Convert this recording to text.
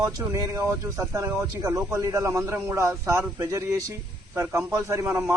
కావచ్చు, నేను కావచ్చు, సత్యాన కావచ్చు, ఇంకా లోకల్ లీడర్ల అందరం కూడా సార్ ప్రెజర్ చేసి సార్ కంపల్సరీ మనం.